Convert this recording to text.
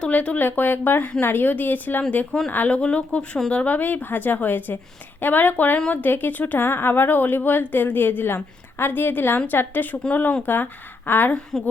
তুলে তুলে কয়েকবার নাড়িয়েও দিয়েছিলাম। দেখুন আলুগুলো খুব সুন্দরভাবেই ভাজা হয়েছে। এবারে কড়াইয়ের মধ্যে কিছুটা আবারও অলিভ অয়েল তেল দিয়ে দিলাম, আর দিয়ে দিলাম 4টে শুকনো লঙ্কা আর।